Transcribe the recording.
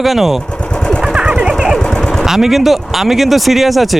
কেন? আমি কিন্তু সিরিয়াস আছি।